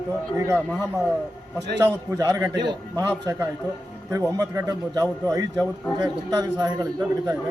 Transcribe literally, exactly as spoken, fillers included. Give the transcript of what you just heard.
ಈಗ ಮಹಾ ಫಸ್ಟ್ ಜಾವತ್ ಪೂಜೆ ಆರು ಗಂಟೆಗೆ ಮಹಾಭಿಷೇಕ ಆಯಿತು. ತಿರುಗಿ ಒಂಬತ್ತು ಗಂಟೆ ಜಾವತ್ತು, ಐದು ಜಾವತ್ ಪೂಜೆ ಭಕ್ತಾದಿ ಸಹಾಯಗಳಿಂದ ನಡೀತಾ ಇದೆ.